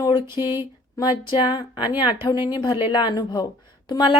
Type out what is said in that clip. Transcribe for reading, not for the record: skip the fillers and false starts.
ओळखी, मज्जा आणि आठवणींनी भरलेला अनुभव. तुम्हाला.